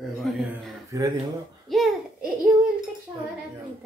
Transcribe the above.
في ready هلا؟ Yeah, you will take shower and later.